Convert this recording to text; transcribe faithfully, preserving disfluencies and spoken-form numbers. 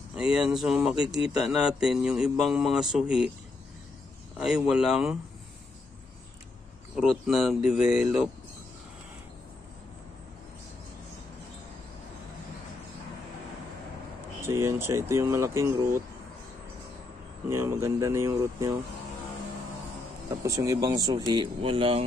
Ayan, so makikita natin yung ibang mga suhi ay walang root na nag-develop. So yan siya, ito yung malaking root niya, maganda na yung root niya. Tapos yung ibang suhi walang